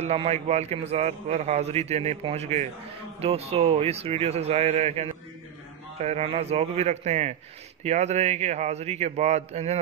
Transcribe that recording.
अल्लामा इकबाल के मज़ार पर हाज़िरी देने पहुंच गए। दोस्तों, इस वीडियो से ज़ाहिर है कि शायराना ज़ौक़ भी रखते हैं। याद रहे कि हाज़िरी के बाद अंजन।